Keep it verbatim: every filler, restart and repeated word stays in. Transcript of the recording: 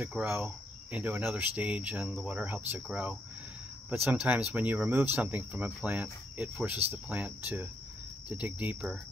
It grow into another stage, and the water helps it grow. But sometimes when you remove something from a plant, it forces the plant to, to dig deeper.